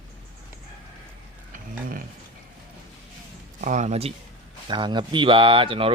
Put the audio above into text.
အာမကြည့်ဒါငပိပါကျွန်တော်။